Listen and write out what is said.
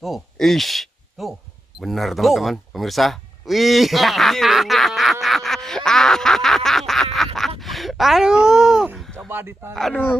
Tuh. Ish. Tuh. Benar teman-teman, pemirsa. Wih. Aduh. Coba ditarik. Aduh.